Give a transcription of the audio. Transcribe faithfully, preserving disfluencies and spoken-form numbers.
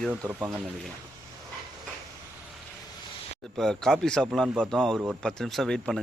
தான் திறப்பாங்கன்னு நினைக்கிறேன். இப்போ காப்பி சாப்பிட்லான்னு பார்த்தோம். அவர் ஒரு பத்து நிமிஷம் வெயிட் பண்ணுங்க.